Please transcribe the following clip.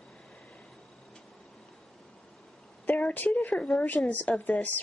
There are two different versions of this.